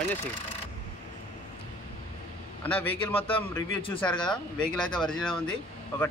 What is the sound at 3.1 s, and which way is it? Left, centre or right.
Speech, left.